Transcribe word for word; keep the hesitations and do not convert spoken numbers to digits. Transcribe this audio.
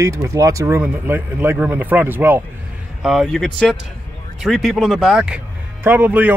With lots of room and, and leg room in the front as well. Uh, you could sit three people in the back, probably.